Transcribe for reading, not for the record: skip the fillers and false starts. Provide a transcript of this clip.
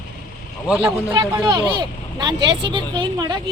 ಅವಾಗಲೇ ಬಂದು ಉತ್ತರ ಕೊಡು ರೀ. ನಾನು JCB clean ಮಾಡೋದು.